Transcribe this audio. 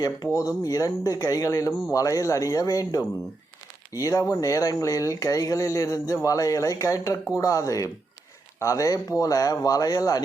எப்போதும் இரண்டு கைகளிலும் வளையல் அணிய வேண்டும். இரவு நேரங்களில் கைகளிலிருந்து வளையலை கழற்றக்கூடாது. அதே போல வளையல்.